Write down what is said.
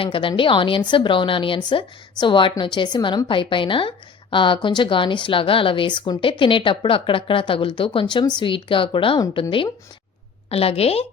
కదండి onions, brown onions. So వాటిని వచ్చేసి మనం పై పైన కొంచెం గార్నిష్ లాగా అలా వేసుకుంటే తినేటప్పుడు అక్కడక్కడ తగులుతూ కొంచెం స్వీట్గా కూడా ఉంటుంది. అలాగే.